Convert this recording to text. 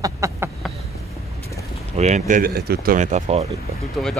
Ovviamente è tutto metaforico. Tutto metaforico.